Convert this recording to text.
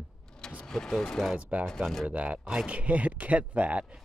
Just put those guys back under that. I can't get that.